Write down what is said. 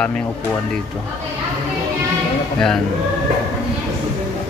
Maraming upuan dito. Yan.